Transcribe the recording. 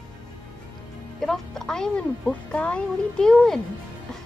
Get off the island, wolf guy. What are you doing?